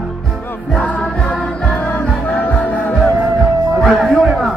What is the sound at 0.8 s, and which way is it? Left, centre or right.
Music, left.